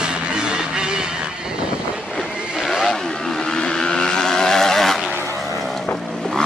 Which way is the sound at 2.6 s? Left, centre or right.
Centre.